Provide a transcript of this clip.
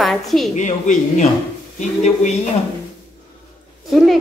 Pati. Ganhou o coelhinho. Quem que deu o coelhinho? Que legal.